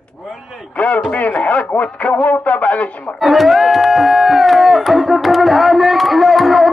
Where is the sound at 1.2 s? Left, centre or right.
Left.